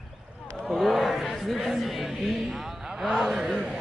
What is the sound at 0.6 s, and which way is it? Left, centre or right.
Speech, centre.